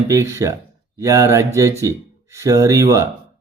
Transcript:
पेक्षा या राज्याचे शहरी वा.